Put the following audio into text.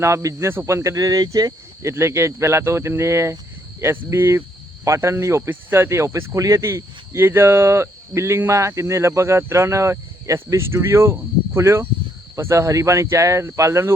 નવા business open કરી રહી છે. એટલે કે પહેલાં તો તેમને એસબી પાટણની ઓફિસ છે, તે ઓફિસ ખોલી હતી. એ જ બિલ્ડિંગમાં તેમને લગભગ ત્રણ એસબી સ્ટુડિયો ખોલ્યો, પછી હરિભાની ચાય પાર્લરનું.